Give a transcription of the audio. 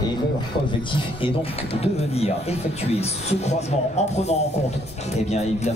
Et leur objectif est donc de venir effectuer ce croisement en prenant en compte, eh bien évidemment,